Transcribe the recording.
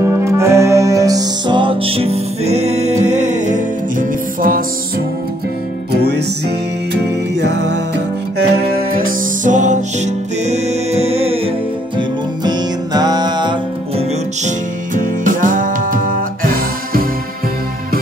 É só te ver e me faço poesia. É só te ter, ilumina o meu dia.